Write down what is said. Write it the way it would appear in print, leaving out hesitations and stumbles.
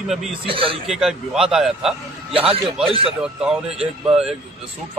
में भी इसी तरीके का एक विवाद आया था। यहाँ के वरिष्ठ अधिवक्ताओं ने एक सूट।